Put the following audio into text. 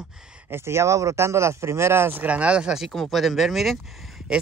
Ya va brotando las primeras granadas, así como pueden ver, miren.